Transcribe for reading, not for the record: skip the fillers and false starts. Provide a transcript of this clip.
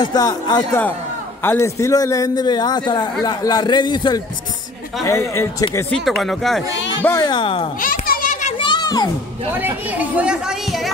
Hasta al estilo de la NBA, hasta la red hizo el chequecito cuando cae. ¡Vaya! ¡Eso le gané! Yo le dije, yo ya sabía.